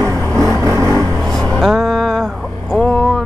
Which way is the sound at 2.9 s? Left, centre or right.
Centre.